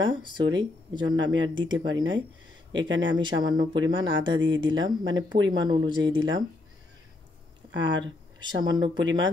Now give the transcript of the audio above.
Sorry, এই জন্য আমি আর দিতে পারি নাই। এখানে আমি সামান্য পরিমাণ আদা দিয়ে দিলাম, মানে পরিমাণ অনুযায়ী দিলাম। আর সামান্য পরিমাণ।